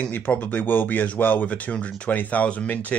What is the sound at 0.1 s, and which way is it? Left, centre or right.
Speech, left.